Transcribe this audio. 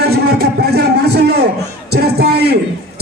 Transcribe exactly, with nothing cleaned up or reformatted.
నియోజకవర్గ ప్రజల మనసుల్లో చిరస్థాయి.